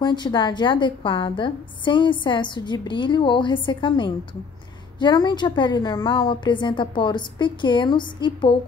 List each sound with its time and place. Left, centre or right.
0.0 s a woman's voice: centre